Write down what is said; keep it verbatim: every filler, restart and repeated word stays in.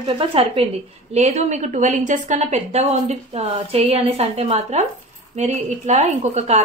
Paper సరిపోయింది. లేదు మీకు ట్వెల్వ్ ఇంచెస్ కన్నా పెద్దగా ఉంది చెయ్యి అనేసి అంటే మాత్రం మీరు ఇట్లా ఇంకొక.